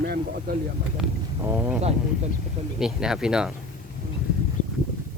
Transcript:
แม่นก็ออสเตรเลียเหมือนกัน อ๋อ ใช่ออสเตรเลีย นี่นะครับพี่น้อง